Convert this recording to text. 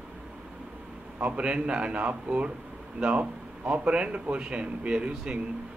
Operand and opcode. The operand portion we are using